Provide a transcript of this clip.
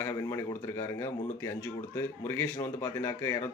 Win பண்ணி கொடுத்துருக்காருங்க 305 கொடுத்து. முருகேசன் வந்து பார்த்தீங்கன்னாக்கா.